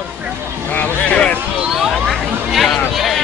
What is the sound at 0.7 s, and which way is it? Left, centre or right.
Speech, left.